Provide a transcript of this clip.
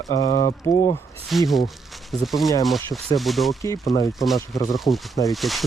По снігу запевняємо, що все буде окей, навіть по наших розрахунках, навіть якщо.